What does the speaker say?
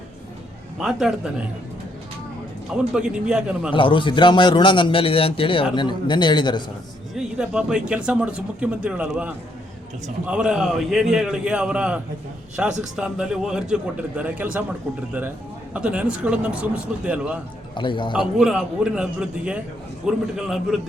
ಮಾತಾಡ್ತಾನೆ. ಅವನ ಬಗ್ಗೆ ನಿಮ್ಗೆ ಯಾಕೆ ಅನುಮಾನ? ಅಲ್ಲ, ಅವರು ಸಿದ್ದರಾಮಯ್ಯ ಋಣ ನನ್ನ ಮೇಲೆ ಇದೆ ಅಂತೇಳಿ ಅವ್ರು ನಿನ್ನೆ ಹೇಳಿದ್ದಾರೆ ಸರ್. ಇದೆ ಪಾಪ, ಈ ಕೆಲಸ ಮಾಡಿಸು ಮುಖ್ಯಮಂತ್ರಿಗಳಲ್ವಾ? ಅವರ ಏರಿಯಾಗಳಿಗೆ ಅವರ ಶಾಸಕ ಸ್ಥಾನದಲ್ಲಿ ಹೋಗಿ ಅರ್ಜಿ ಕೊಟ್ಟಿರ್ತಾರೆ, ಕೆಲಸ ಮಾಡಿಕೊಟ್ಟಿರ್ತಾರೆ. ಅದು ನೆನೆಸ್ಕೊಳ್ಳೋದು ನಮ್ಮ ಸಂಸ್ಕೃತಿ ಅಲ್ವಾ? ಅಲ್ಲ, ಈಗ ಆ ಊರಿನ ಅಭಿವೃದ್ಧಿಗೆ, ಗುರುಮಿಟ್ಕಲ್ನ ಅಭಿವೃದ್ಧಿ.